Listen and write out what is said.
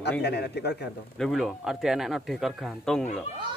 Ning Ada dekor gantung. Lha kuwi lho, arep dienekno dekor gantung lho.